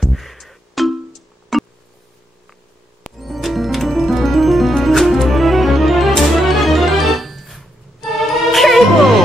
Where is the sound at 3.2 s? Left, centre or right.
Centre.